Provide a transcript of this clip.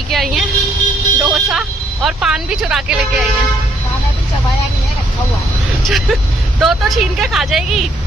लेके आई हैं डोसा और पान भी चुरा के लेके आई हैं। खाना भी चबाया नहीं है, रखा हुआ है। दो तो छीन के खा जाएगी।